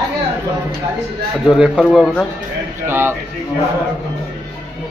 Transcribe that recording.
जो रेफर हुआ उनका? उसका।